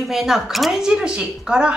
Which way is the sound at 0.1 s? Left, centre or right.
Centre.